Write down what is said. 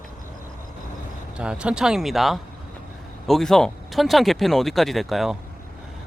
자, 천창입니다. 여기서 천창 개폐는 어디까지 될까요?